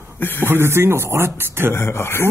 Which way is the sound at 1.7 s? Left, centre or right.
Left.